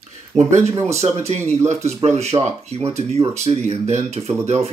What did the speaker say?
When Benjamin was 17, he left his brother's shop. He went to New York City and then to Philadelphia.